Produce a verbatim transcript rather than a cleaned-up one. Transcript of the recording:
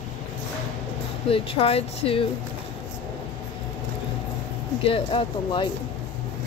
They tried to get at the light.